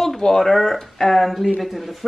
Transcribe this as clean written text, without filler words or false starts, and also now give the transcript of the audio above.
Cold water and leave it in the fridge.